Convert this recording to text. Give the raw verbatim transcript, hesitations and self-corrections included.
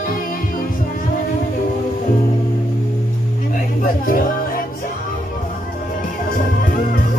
Anh vẫn chờ em.